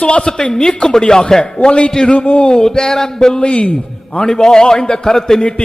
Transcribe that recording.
அவிசுவாசத்தை நீக்கும்படியாக, Only to remove their unbelief. ஆணிவாய்ந்த கரத்தை நீட்டி.